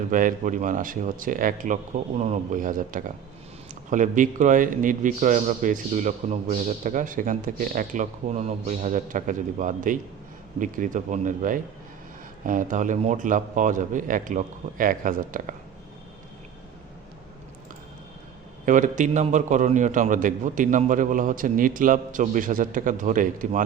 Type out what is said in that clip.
ব্যয়ের পরিমাণ আসে হচ্ছে 1,89,000 টাকা। ফলে বিক্রয়, নিট বিক্রয় আমরা পেয়েছি 2,90,000 টাকা। সেখান থেকে 1,89,000 টাকা যদি বাদ দেই বিক্রিত পণ্যের ব্যয়, তাহলে মোট লাভ পাওয়া যাবে 1,01,000 টাকা। এবারে 3 নম্বর করণীয়টা আমরা দেখব। 3 নম্বরে বলা হচ্ছে নিট লাভ 24,000 টাকা ধরে একটি।